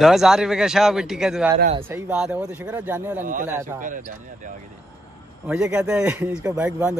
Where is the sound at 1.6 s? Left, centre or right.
Right.